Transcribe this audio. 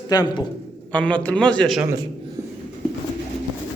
Tempo. Anlatılmaz, yaşanır.